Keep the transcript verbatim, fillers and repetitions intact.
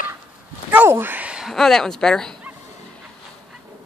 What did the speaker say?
Oh, oh, that one's better.